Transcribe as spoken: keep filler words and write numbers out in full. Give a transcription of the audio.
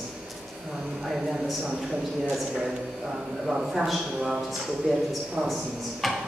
Um, I remember some twenty years ago, um, a rather fashionable artist called Beatrice Parsons.